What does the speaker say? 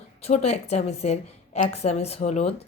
ছোট এক চামচের 1 চামচ হলুদ।